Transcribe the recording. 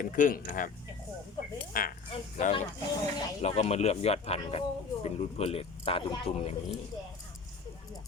ครึ่งนะครับ แล้ว เราก็มาเลือกยอดพันธุ์กัน เป็นรูทเพอร์เลตตาตุ่มๆอย่างนี้